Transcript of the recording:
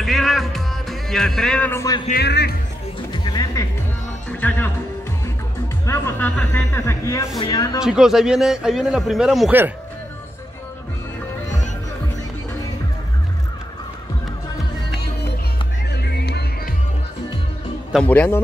Lira y Alfredo en un buen cierre. Excelente, muchachos. Bueno, pues están presentes aquí apoyando. Chicos, ahí viene la primera mujer. Tamboreando, ¿no?